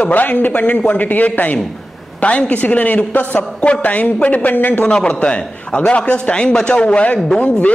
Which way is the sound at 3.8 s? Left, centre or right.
Left.